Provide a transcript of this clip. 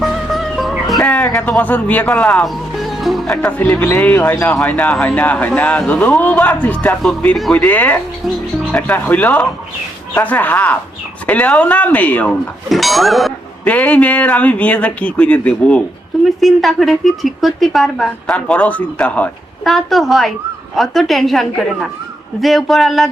দেখ, এত বছর বিয়ে করলাম, একটা ছেলে পেলেই হয় না, হয় না, হয় না, হয় না। যদিও বা চেষ্টা তদবির করে একটা হইল, তা সে হাফ ছেলেও না মেয়েও না। এই মেয়ের আমি বিয়ে যে কি করে দেবো? তুমি চিন্তা করে কি ঠিক করতে পারবা? তারপরেও চিন্তা হয়। তা তো হয়, অত টেনশন করে না, যে উপর আল্লাহ।